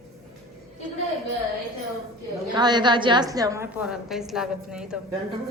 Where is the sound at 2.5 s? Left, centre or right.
Centre.